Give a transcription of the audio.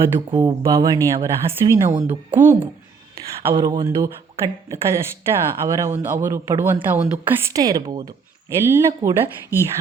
ಬದುಕು, ಬವಣೆ, ಅವರ ಹಸಿವಿನ ಒಂದು ಕೂಗು, ಅವರ ಒಂದು ಕಷ್ಟ, ಅವರು ಪಡುವಂಥ ಒಂದು ಕಷ್ಟ ಇರ್ಬೋದು, ಎಲ್ಲ ಕೂಡ ಈ.